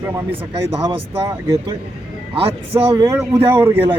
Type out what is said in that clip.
आम्ही सकाळी 10 वाजता घेतोय. आजचा वेळ उद्यावर गेला.